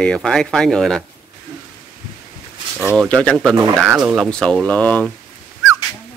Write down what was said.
Phái người nè. Ồ, chó trắng tinh luôn, đã luôn, lông xù luôn.